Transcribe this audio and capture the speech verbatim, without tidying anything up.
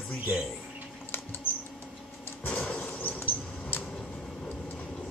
Every day.